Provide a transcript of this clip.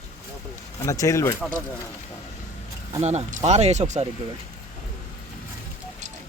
అన్న చేతులు పెట్టు. అన్న, పార వేసి ఒకసారి ఇది చూడండి.